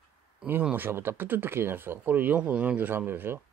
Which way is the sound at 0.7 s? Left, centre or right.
Right.